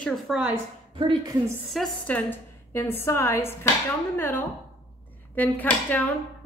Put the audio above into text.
Your fries pretty consistent in size. Cut down the middle, then cut down.